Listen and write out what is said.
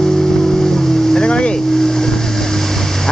Nak tengok lagi?